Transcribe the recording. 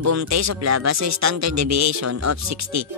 Boom Taste of Love has a standard deviation of 60.